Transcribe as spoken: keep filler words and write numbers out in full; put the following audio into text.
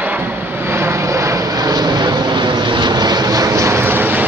(no speech)